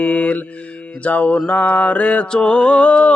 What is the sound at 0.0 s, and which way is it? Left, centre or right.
Mantra, left.